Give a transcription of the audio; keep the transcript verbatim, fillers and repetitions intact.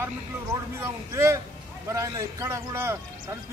కార్మికులు రోడ్డు మీద ఉంటే మరి ఆయన ఎక్కడ కూడా కనిపి.